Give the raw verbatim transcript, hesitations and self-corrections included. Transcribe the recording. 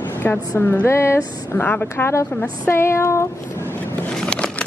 Got some of this, an avocado for myself.